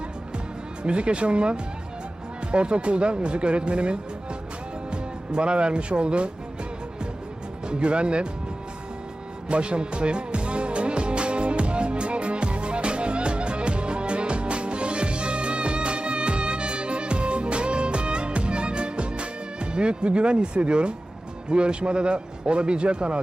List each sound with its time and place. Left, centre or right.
0.9 s speech: right
7.7 s speech: right
9.5 s music: right
21.5 s speech: right